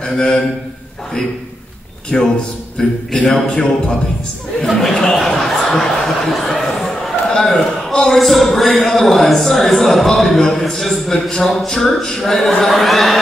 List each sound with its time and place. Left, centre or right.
0.0 s a man's voice: centre
2.1 s a man's voice: centre
5.0 s a sound: centre
7.4 s a man's voice: centre